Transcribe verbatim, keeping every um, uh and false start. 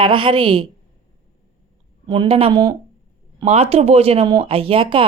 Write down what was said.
నరహరి ముండనము, మాతృభోజనము అయ్యాక.